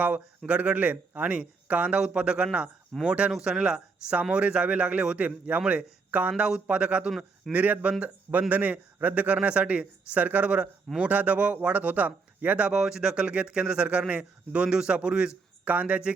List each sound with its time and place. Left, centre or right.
0.0 s a man's voice: right
2.0 s a man's voice: right
12.7 s speech: centre
13.2 s speech: right
15.6 s a man's voice: right